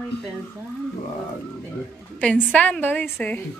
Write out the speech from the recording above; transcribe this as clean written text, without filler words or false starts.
Pensando, dice.